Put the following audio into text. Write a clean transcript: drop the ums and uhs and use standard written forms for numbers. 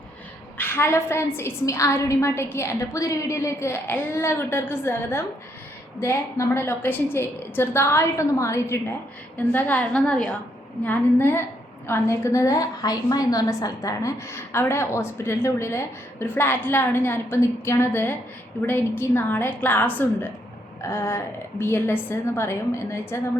Hello friends, it's me Arunima techie. എന്റെ പുതിയൊരു വീഡിയോയിലേക്ക് എല്ലാ കൂട്ടുകാർക്കും സ്വാഗതം. ഇതേ നമ്മുടെ ലൊക്കേഷൻ ചെറുതായിട്ടൊന്ന് മാറിയിട്ടുണ്ട്. എന്താ കാരണം എന്നറിയോ? ഞാനിന്ന് വന്നേക്കുന്നത് ഹൈമ എന്ന് പറഞ്ഞ സ്ഥലത്താണ്. അവിടെ ഹോസ്പിറ്റലിന്റെ ഉള്ളിൽ ഒരു ഫ്ലാറ്റിലാണ് ഞാനിപ്പോൾ നിൽക്കണത്. ഇവിടെ എനിക്ക് നാളെ ക്ലാസ് ഉണ്ട്. BLS എന്ന് പറയും. എന്ന് വെച്ചാൽ നമ്മൾ